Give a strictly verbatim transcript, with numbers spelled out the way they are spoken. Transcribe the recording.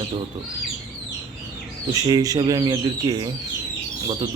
হতো। তো সেই হিসাবে আমি এদেরকে গত।